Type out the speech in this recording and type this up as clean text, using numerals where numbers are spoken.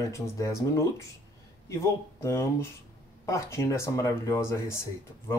Durante uns 10 minutos e voltamos partindo essa maravilhosa receita.